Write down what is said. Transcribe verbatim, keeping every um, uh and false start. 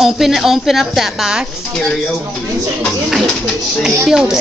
Open, open up that box. Karaoke machine. I feel.